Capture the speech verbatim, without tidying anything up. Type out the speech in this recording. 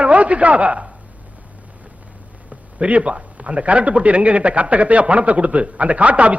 வகுத்துக்காக. பெரியப்பா, அந்த கரட்டுப்பட்டி ரெங்க கிட்ட கத்த கத்தையா பணத்தை கொடுத்து அந்த காட்டு ஆபீஸ்.